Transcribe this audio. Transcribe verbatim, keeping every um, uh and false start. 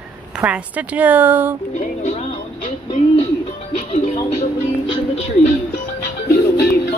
Press the two. Hang around with me. We can count the leaves in the trees. It'll be fun.